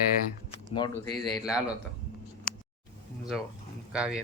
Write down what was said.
મોડું થઈ જાય એટલે હાલો તો જો કાવ્ય.